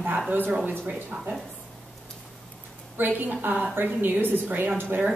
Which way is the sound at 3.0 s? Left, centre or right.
Right.